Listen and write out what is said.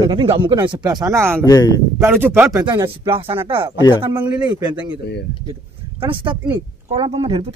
Tapi nggak mungkin yang sebelah sana, nggak lucu banget bentengnya sebelah sana, pasti akan mengelilingi benteng itu. Gitu. Karena setiap ini kolam pemandian.